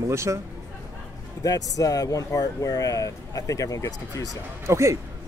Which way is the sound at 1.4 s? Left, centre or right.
Left.